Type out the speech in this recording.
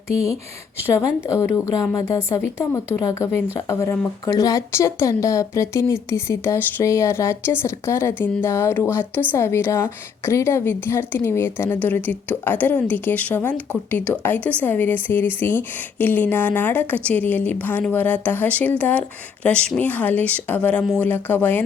ಶ್ರವಂತ್ ಅವರು ಗ್ರಾಮದ ಸವಿತಾ ಮತ್ತು ರಾಘವೇಂದ್ರ ಅವರ ಮಕ್ಕಳು. ರಾಜ್ಯ ತಂಡ ಪ್ರತಿನಿಧಿಸಿದ ಶ್ರೇಯಾ ರಾಜ್ಯ ಸರ್ಕಾರದಿಂದ ರು. 10,000 ಕ್ರೀಡಾ ವಿದ್ಯಾರ್ಥಿವೇತನ ದೊರೆತಿತ್ತು. ಅದರೊಂದಿಗೆ ಶ್ರವಂತ್ ಕೊಟ್ಟಿದ್ದ 5,000 ಸೇರಿಸಿ ಇಲ್ಲಿನ ನಾಡ ಕಚೇರಿಯಲ್ಲಿ ಭಾನುವಾರ ತಹಶೀಲ್ದಾರ್ ರಶ್ಮಿ ಹಾಲೇಶ್ ಅವರ ಮೂಲಕ.